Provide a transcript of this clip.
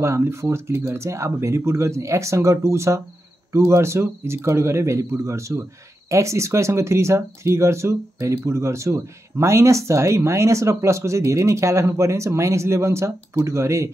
अब हामीले fourth click गरेर चाहिँ अब भ्यालु पुट गर्छु। एक्ससँग 2 छ, 2 गर्छु, is equal गरेर भ्यालु पुट गर्छु। एक्स स्क्वायरसँग 3 छ, 3 गर्छु, भ्यालु पुट गर्छु। माइनस छ है, माइनस र प्लसको चाहिँ धेरै नै ख्याल राख्नुपर्ने हुन्छ। -11 छ, पुट गरेँ।